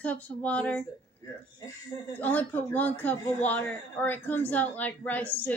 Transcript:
Cups of water. Yes. Only put 1 cup of water or it comes out like rice soup.